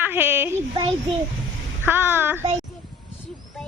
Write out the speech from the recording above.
आहे. हा.